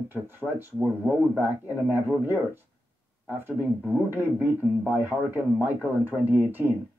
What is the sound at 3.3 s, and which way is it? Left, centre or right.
Speech, right.